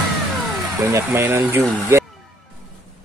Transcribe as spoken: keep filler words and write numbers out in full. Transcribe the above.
Banyak mainan juga.